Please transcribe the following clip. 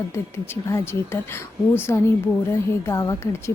पद्धतीची भाजी. तर ऊस आणि बोरं हे गावाकडची.